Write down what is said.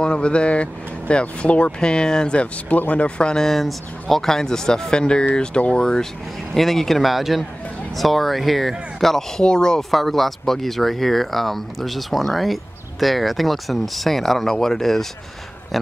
One over there. They have floor pans, they have split window front ends, all kinds of stuff, fenders, doors, anything you can imagine. It's all right here. Got a whole row of fiberglass buggies right here. There's this one right there. I think it looks insane. I don't know what it is. And